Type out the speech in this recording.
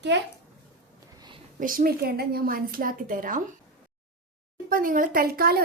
Okay, വിഷമിക്കേണ്ട, ഞാൻ മനസ്സിലാക്കി തരാം. ഇപ്പം നിങ്ങൾ തൽക്കാലം.